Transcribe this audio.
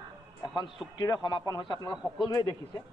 এখন চুক্তিৰে সমাপন হৈছে, আপোনালোকে সকলোৱে দেখিছে।